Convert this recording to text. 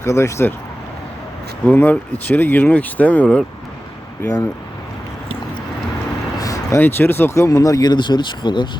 Arkadaşlar, bunlar içeri girmek istemiyorlar. Yani ben içeri sokuyorum, bunlar geri dışarı çıkıyorlar.